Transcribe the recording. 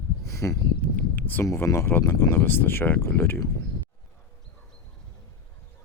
Цьому винограднику не вистачає кольорів.